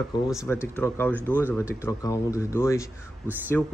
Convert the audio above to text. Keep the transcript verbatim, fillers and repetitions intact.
Ou você vai ter que trocar os dois, ou vai ter que trocar um dos dois. O seu.